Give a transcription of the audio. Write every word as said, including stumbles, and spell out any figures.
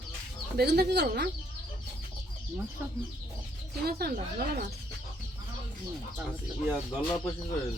বেগুনটা কি করবো না? কি মাছ রান্না? নলা মাছ। ইয়া গলা পরিষ্কার করে।